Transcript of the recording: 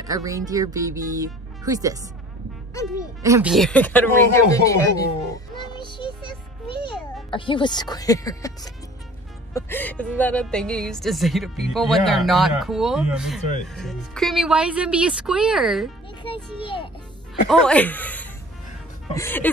A reindeer baby. Who's this? Emby. Emby. I got a reindeer baby Emby. Mommy, she's a square. Are you a square? Isn't that a thing you used to say to people when they're not cool? Yeah, that's right. Creamy, why is Emby a square? Because she is. Oh, is